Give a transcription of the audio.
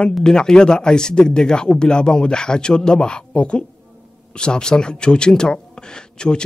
Dhinacyada ay si deg deg ah u bilaabaan wadaxaajood dhab ah oo ku saabsan joojinta.